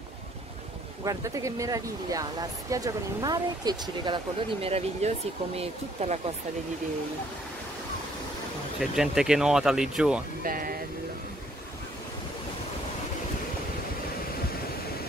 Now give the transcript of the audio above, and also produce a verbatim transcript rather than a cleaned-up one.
Guardate che meraviglia, la spiaggia con il mare che ci regala colori meravigliosi come tutta la Costa degli Dei. C'è gente che nuota lì giù. Bello.